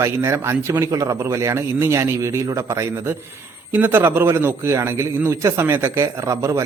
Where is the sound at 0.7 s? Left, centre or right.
Right.